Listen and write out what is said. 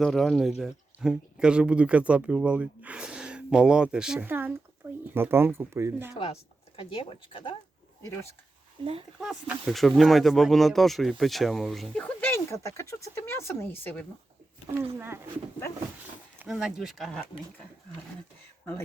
Да, реально йде. Каже, буду кацапів валити. Мала ти ще. На танку поїду. На танку поїдеш. Да. Класно. Така дівчинка, да? Ірюшка? Да. Ти класна. Так що обнімайте бабу Наташу і печемо вже. І худенька така, чого це ти м'ясо не їси, видно? Не знаю. Да? Ну, Надюшка гарненька, гарна.